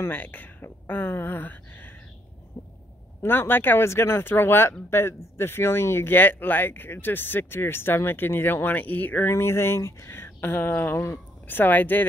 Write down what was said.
Not like I was gonna throw up, but the feeling you get, like just sick to your stomach and you don't want to eat or anything. So I did.